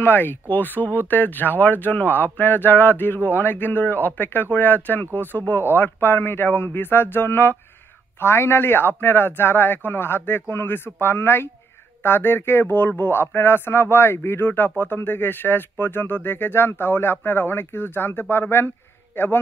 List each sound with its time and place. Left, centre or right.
0.0 s speech: left
14.4 s speech: left